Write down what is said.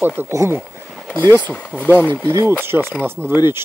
По такому лесу в данный период, сейчас у нас на дворе.